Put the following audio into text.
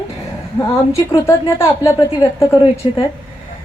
आमची कृतज्ञता आपल्याप्रती व्यक्त करू इच्छित आहेत.